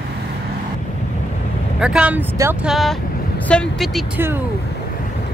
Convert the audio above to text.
Here comes Delta 752.